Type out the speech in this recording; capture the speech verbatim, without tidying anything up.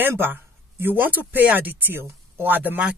Remember, you want to pay at the till or at the market.